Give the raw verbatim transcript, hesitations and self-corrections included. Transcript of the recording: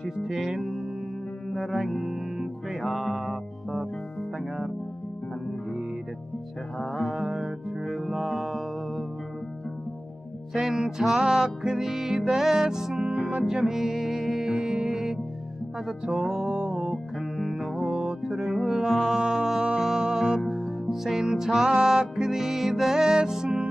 She's ta'en the ring frae off her finger and gied it to her true love, saying, "Tak thee this, my Jimmy, as a token o' true love." Saying, "Tak thee this,